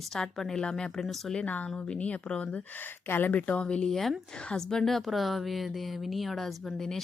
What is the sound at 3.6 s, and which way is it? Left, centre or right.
Speech, centre.